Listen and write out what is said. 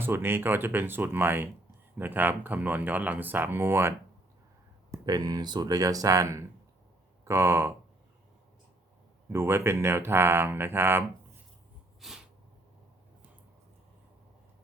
สูตรนี้ก็จะเป็นสูตรใหม่นะครับคำนวณย้อนหลัง 3 งวด เป็นสูตรระยะสั้น ก็ ดูไว้เป็นแนวทางนะครับ